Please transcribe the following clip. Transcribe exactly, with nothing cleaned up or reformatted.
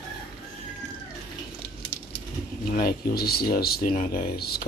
I like use the scissors too, you know, guys.